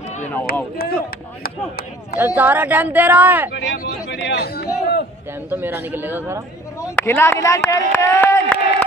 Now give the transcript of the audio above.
चल सारा टाइम तेरा है। टाइम तो मेरा निकलेगा सारा। खिला खिला चल चल।